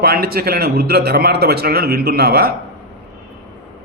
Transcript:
పాండిత్య కలిగిన వృద్ధుల ధర్మార్థ వచనాలను వింటున్నావా?